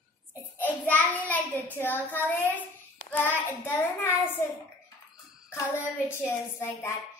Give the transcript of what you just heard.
It's exactly like the Twirlcolors, but it doesn't have a color which is like that.